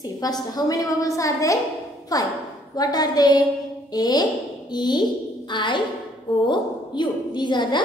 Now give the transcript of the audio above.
See, first, how many vowels are there? 5. What are they? A, E, I, O, U. These are the